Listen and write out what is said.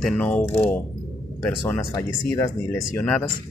No hubo personas fallecidas ni lesionadas.